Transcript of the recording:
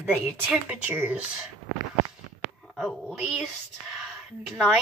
That your temperature's at least 90.